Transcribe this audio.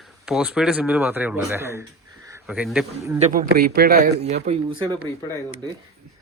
Post paid സിമ്മിന് മാത്രമേ ഉള്ളൂ അല്ലേ? ഓക്കെ, എന്റെ ഇപ്പോൾ പ്രീപെയ്ഡ് ആയ, ഞാൻ ഇപ്പോൾ യൂസ് ചെയ്യണ പ്രീപെയ്ഡ് ആയതുകൊണ്ട്.